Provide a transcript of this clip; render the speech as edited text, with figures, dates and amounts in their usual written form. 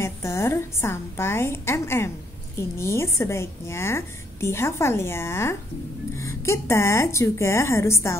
Meter sampai mm. Ini sebaiknya dihafal ya. Kita juga harus tahu.